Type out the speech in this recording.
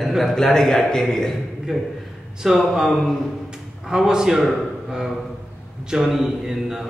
And I'm glad I came here. Good. So, how was your journey in